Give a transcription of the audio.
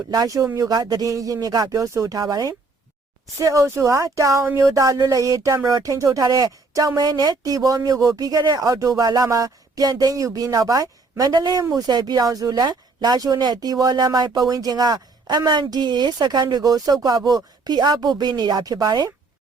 လာရှိုးမြို့ကသတင်းအရင်းမြစ်ကပြောဆိုထားပါတယ်။စစ်အုပ်စုဟာတအာင်းအမျိုးသားလွတ်လပ်ရေးတပ်မတော်ထိန်းချုပ်ထားတဲ့ကျောက်မဲနဲ့သီပေါမြို့ကိုပြီးခဲ့တဲ့အောက်တိုဘာလမှာပြန်သိမ်းယူပြီးနောက်ပိုင်းမန္တလေးမူဆယ်ပြည်ထောင်စုလမ်းလာရှိုးနဲ့သီပေါလမ်းပိုင်းပတ်ဝန်းကျင်က MNDAA စခန်းတွေကိုဆုတ်ခွာဖို့ဖိအားပို့ပေးနေတာဖြစ်ပါတယ်။